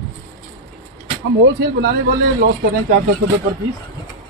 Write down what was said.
हम होलसेल बनाने वाले लॉस कर रहे हैं 400 रुपये पर पीस।